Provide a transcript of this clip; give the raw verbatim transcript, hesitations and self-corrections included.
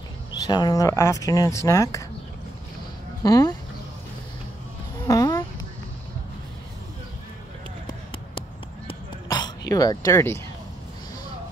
Just having a little afternoon snack. Hmm? Huh? Oh, you are dirty.